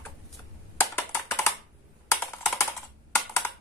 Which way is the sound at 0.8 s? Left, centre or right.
Centre.